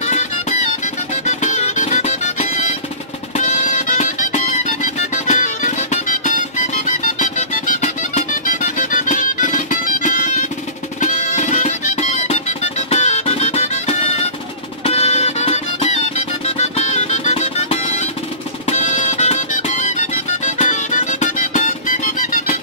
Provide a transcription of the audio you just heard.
(no speech)